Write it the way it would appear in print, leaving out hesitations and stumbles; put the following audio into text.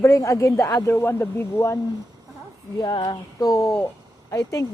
Bring again the other one, the big one. Yeah, to I think.